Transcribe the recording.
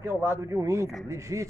Ao lado de um índio legítimo.